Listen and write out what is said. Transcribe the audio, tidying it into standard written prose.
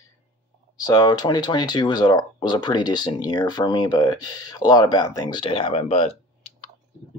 So 2022 was a pretty decent year for me, but a lot of bad things did happen. But